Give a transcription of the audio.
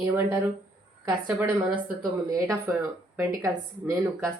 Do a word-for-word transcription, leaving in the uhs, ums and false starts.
ఏమంటారు, కష్టపడే మనస్తత్వం ఉంది. Eight of pentacles, నేను కష్ట.